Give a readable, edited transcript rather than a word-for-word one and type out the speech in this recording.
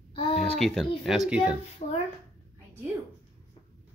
Ask Ethan. Ask Ethan. 4? I do.